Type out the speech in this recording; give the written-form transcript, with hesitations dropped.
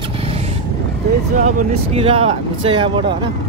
त्यही चाहिँ अब निस्किरह हामी चाहिँ यहाँबाट होइन।